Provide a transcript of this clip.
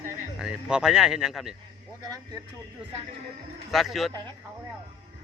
อันนี้พอพญาเห็นหยังครับนี่ โอ้กำลังเก็บชุดอยู่ซักชุด ซักชุด ไปให้เขาแล้ว